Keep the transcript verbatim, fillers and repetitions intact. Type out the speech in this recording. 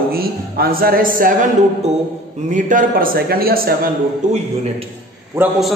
होगी? आंसर है seven root two metre per second या seven root two unit. पूरा क्वेश्चन।